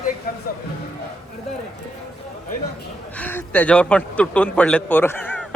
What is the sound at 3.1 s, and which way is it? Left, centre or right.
A man's voice, centre.